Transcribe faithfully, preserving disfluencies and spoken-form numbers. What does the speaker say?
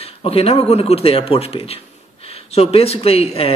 Okay, now we're going to go to the airports page. So basically, uh,